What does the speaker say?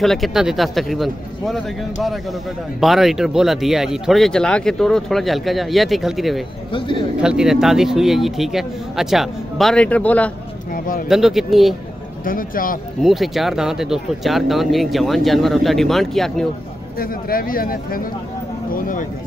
कितना देता तकरीबन? बोला तकरीबन 12 किलो कटा। 12 लीटर बोला दिया है जी। थोड़ा जा चला के तोड़ो, थोड़ा जा हल्का जा, या थे खलती रहे? खलती रहे, ताज़ी सुई है जी, ठीक है। अच्छा, 12 लीटर बोला। हाँ, 12। दंदो कितनी है? दोनों चार। मुंह से चार दांत है दोस्तों, चार दांत मीनिंग जवान जानवर होता है। डिमांड की आखने हो? इसने 3 भी है, फाइनल 290।